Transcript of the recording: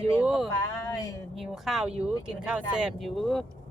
อยู่ ก็ไป หิวข้าวอยู่ กินข้าวแซ่บอยู่